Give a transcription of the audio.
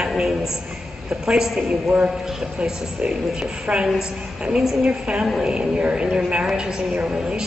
That means the place that you work, the places that with your friends, that means in your family, in your marriages, in your relationships.